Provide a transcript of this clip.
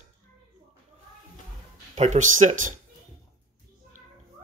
Piper, sit.